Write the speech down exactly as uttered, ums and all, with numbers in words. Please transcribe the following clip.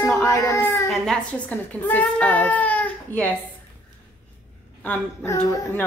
Items, and that's just gonna consist of, yes, I'm, I'm doing, no.